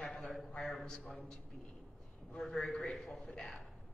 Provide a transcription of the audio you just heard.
Chapel Choir was going to be. And we're very grateful for that.